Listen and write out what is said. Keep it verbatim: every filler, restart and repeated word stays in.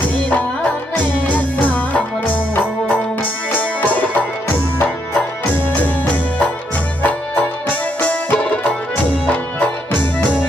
मीरा ने सामरो।